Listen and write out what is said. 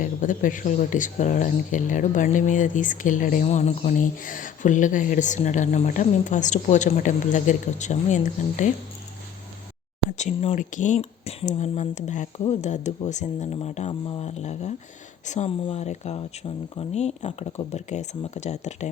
లేకపోతే పెట్రోల్ కొట్టించుకోవడానికి వెళ్ళాడు. బండి మీద తీసుకెళ్ళాడేమో అనుకొని ఫుల్గా ఏడుస్తున్నాడు అన్నమాట. మేము ఫస్ట్ పోచమ్మ టెంపుల్ దగ్గరికి వచ్చాము. ఎందుకంటే మా చిన్నోడికి 1 మంత్ బ్యాక్ దద్దు పోసిందన్నమాట అమ్మవారిలాగా. సో అమ్మవారే కావచ్చు అనుకొని అక్కడ కొబ్బరికాయ సమ్మక్క జాతర టైం.